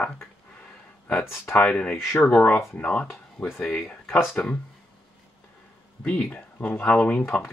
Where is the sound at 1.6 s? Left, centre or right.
Centre.